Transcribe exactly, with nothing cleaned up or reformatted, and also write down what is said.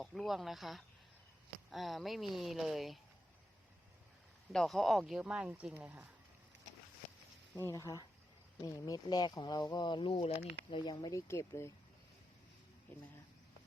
อกร่วงนะคะ อ่าไม่มีเลย ดอกเขาออกเยอะมากจริงๆเลยค่ะ นี่นะคะ นี่เม็ดแรกของเราก็ลู่แล้วนี่ เรายังไม่ได้เก็บเลย เห็นไหมคะ